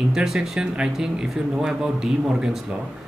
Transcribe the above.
Intersection, I think if you know about De Morgan's law,